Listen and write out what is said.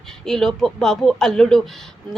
ఈలోపు బాబు అల్లుడు.